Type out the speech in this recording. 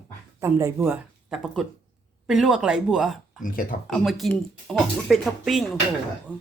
ตำไหลบัว แต่ปรากฏเป็นลวกไหลบัว มันแค่ท็อป เอามากินโอ้โหมันเป็นท็อปปิ้งโอ้โห